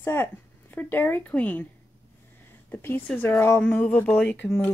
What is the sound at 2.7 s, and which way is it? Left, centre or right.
Speech, left.